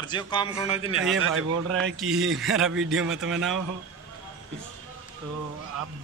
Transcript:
जो काम करना है। ये भाई बोल रहा है कि मेरा वीडियो मत बनाओ, तो आप।